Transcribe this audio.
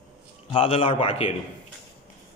هذا ال4 كيلو.